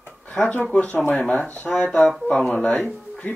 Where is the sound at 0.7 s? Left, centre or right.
Left.